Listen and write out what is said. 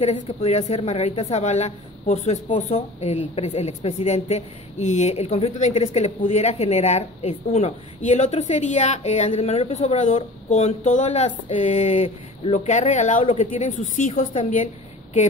Intereses que podría hacer Margarita Zavala por su esposo, el expresidente, y el conflicto de interés que le pudiera generar es uno. Y el otro sería Andrés Manuel López Obrador con todas las lo que ha regalado, lo que tienen sus hijos también, que